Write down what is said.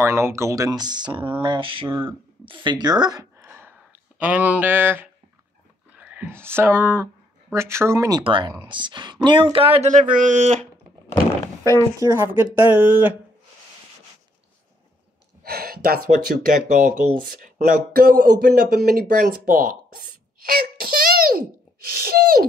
Final Golden Smasher figure. And some retro mini brands. New guy delivery! Thank you, have a good day. That's what you get, Goggles. Now go open up a Mini Brands box. Okay. She.